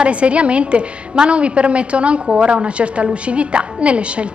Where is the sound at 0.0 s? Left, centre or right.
Right.